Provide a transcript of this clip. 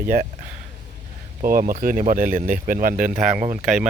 แยะ เพราะว่าเมื่อคืนนี้บ่ได้เล่นเด้เป็นวันเดินทางเพราะมันไกลมาก